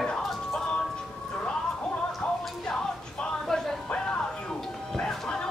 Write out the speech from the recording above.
Dracula calling the Hodgepodge. Where are you? Where's my